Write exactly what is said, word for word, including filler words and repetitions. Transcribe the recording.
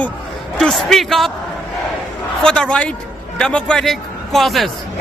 To speak up for the right democratic causes.